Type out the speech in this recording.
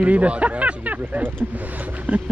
There's a lot of bass in this river.